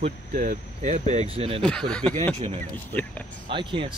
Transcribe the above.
Put airbags in it and put a big engine in it. But I can't.